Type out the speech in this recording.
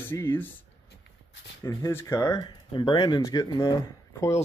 C's in his car, and Brandon's getting the coils.